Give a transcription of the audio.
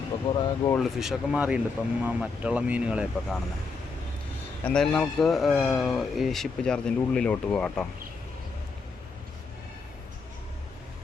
ഇപ്പോൾ കുറേ ഗോൾഡ് ഫിഷൊക്കെ മാറിയിട്ടുണ്ട്. ഇപ്പം മറ്റുള്ള മീനുകളെ ഇപ്പോൾ കാണുന്നത്. എന്തായാലും നമുക്ക് ഈ ഷിപ്പ് ചാർജിന്റെ ഉള്ളിലോട്ട് പോകാം കേട്ടോ.